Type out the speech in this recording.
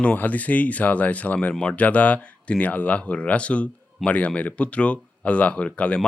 হাদিসেই ঈসা আলাইহিস সালামের মর্যাদা, তিনি আল্লাহর রাসূল, মারিয়ামের পুত্র, আল্লাহর কালেমা।